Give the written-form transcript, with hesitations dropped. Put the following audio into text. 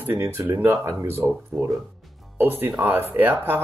In den Zylinder angesaugt wurde. Aus den AFR-Parametern.